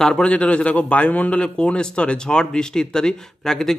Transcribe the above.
তারপরে যেটা রয়েছে দেখো, বায়ুমণ্ডলের কোন স্তরে ঝড় বৃষ্টি ইত্যাদি প্রাকৃতিক